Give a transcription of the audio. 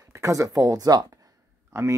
because it folds up. I mean,